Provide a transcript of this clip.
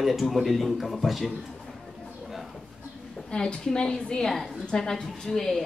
Tu modeling kama passion. Yeah. Tukimalizia, nataka tujue.